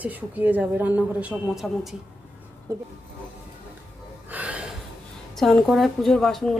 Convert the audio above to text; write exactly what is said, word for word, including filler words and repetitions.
শুকিয়ে যাবে, রান্নাঘরে সব মোছামুছি। চান করায় পুজোর বাসনগুলো।